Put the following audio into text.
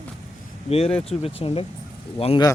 వేరే చూపించండి. వంగ.